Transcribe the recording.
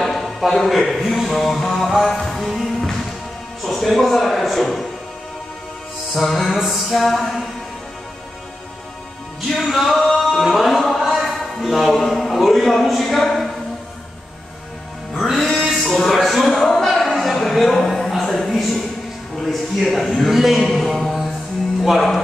Pas de bourrée. Sostengo hasta la canción. Una mano, la otra. Al oír la música, contracción con la derecha primero hasta el piso, por la izquierda, lento. Cuarta.